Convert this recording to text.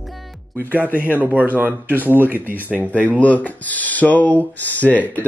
We've got the handlebars on. Just look at these things. They look so sick.